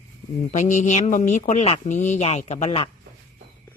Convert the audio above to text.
พ่อใหญ่แฮมบ่มีคนรัก แม่ใหญ่ใหญ่ก็บ่รัก